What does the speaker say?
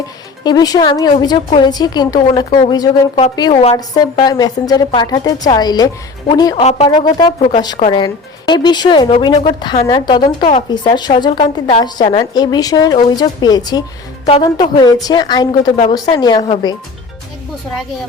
এ বিষয়ে আমি অভিযোগ করেছি, কিন্তু ওনাকে অভিযোগের কপি হোয়াটসঅ্যাপ বা মেসেঞ্জারে পাঠাতে চাইলে উনি অপারগতা প্রকাশ করেন। এ বিষয়ে নবীনগর থানার তদন্ত অফিসার সজলকান্তি দাস জানান, এ বিষয়ের অভিযোগ পেয়েছি, তদন্ত হয়েছে, আইনগত ব্যবস্থা নেওয়া হবে। এক বছর আগে।